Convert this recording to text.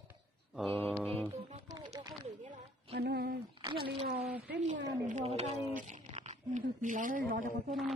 Nó giờ li tên nhà mình vô đây thì lỡ rồi cho có.